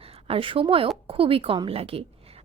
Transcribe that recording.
আর সময়ও খুবই কম লাগে।